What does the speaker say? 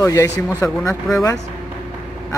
Ya hicimos algunas pruebas.